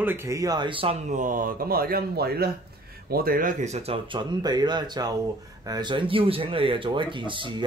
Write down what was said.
你企下起身喎，咁啊，因為咧，我哋咧其實就準備咧就想邀請你哋做一件事嘅。